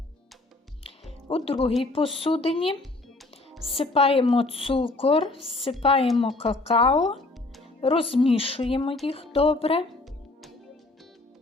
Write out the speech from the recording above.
У другій посудині всипаємо цукор, всипаємо какао, розмішуємо їх добре.